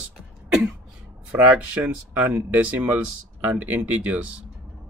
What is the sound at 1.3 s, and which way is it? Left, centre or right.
Speech, right.